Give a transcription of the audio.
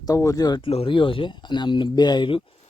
તવો જો એટલો રહ્યો છે અને અમને બે આયરું.